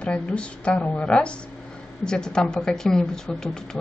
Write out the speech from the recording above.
Пройдусь второй раз. Где-то там по каким-нибудь вот тут.